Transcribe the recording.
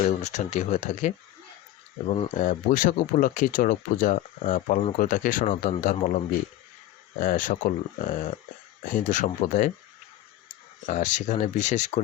অনুষ্ঠানটি হয়ে থাকে এবং বৈশাখ উপলক্ষে চড়ক পূজা পালন করে থাকে সনাতন ধর্মাবলম্বী সকল হিন্দু সম্প্রদায়। আর সেখানে বিশেষ করে।